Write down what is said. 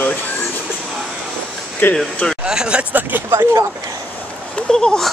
Okay, Let's not get by car.